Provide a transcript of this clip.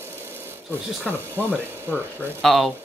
So it's just kind of plummeting first, right? Uh-oh.